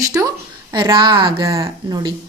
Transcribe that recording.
Next ರಾಗ ನೋಡಿ.